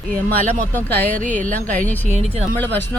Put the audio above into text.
ഈ മല മൊത്തം കയറി എല്ലാം കഴിഞ്ഞ് ക്ഷീണിച്ച് നമ്മൾ ഭക്ഷണം.